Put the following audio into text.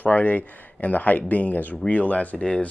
Friday and the hype being as real as it is.